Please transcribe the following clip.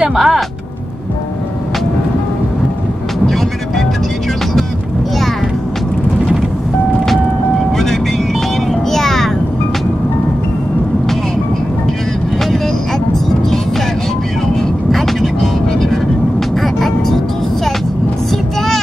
Them up. You want me to beat the teachers up? Yeah. Were they being mean? Yeah. Oh my goodness. And then a teacher said, I'll beat them up. I'm gonna go over there. A teacher said, sit down.